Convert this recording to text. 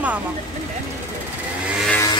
ماما.